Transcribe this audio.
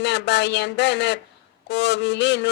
பயந்தனர். கோவிலினுள்.